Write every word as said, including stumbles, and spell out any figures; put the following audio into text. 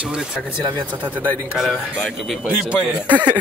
Ce urât, dacă ții la viața ta, te dai din calea mea. Dai că bipăie. Bipăie.